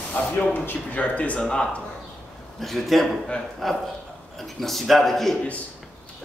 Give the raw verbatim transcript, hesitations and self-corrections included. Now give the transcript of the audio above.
Havia algum tipo de artesanato? Naquele tempo? É. Ah, na cidade aqui? Isso.